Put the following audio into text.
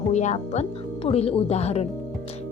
पाहूया आपण पुढील उदाहरण.